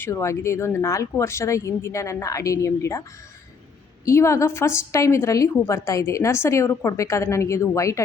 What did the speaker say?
ಶುರುವಾಗಿದೆ. ಇದೊಂದು 4 ವರ್ಷದ ಹಿಂದಿನ ನನ್ನ ಅಡೇನಿಯಂ ಗಿಡ. ಇವಾಗ ಫಸ್ಟ್ ಟೈಮ್ ಇದರಲ್ಲಿ ಹೂ ಬರ್ತಾ ಇದೆ. ನರ್ಸರಿಯವರು ಕೊಡಬೇಕಾದ್ರೆ ನನಗೆ ಇದು ವೈಟ್.